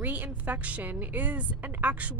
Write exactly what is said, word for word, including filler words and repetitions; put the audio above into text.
Reinfection is an actual